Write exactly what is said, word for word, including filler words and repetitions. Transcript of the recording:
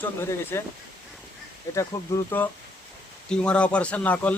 ধরে গেছে। এটা খুব দ্রুত টিউমার অপারেশন না করলে।